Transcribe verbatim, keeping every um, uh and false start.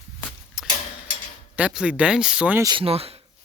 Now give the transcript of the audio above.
Теплий день, сонячно.